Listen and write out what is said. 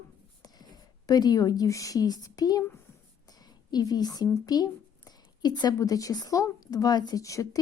Періодів 6π і 8π, і це буде число 24.